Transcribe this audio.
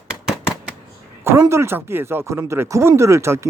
그놈들을 잡기 위해서, 그분들을 잡기.